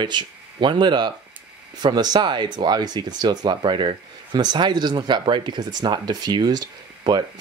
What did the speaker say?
Which, when lit up, from the sides, well, obviously you can still, it's a lot brighter. From the sides, it doesn't look that bright because it's not diffused, but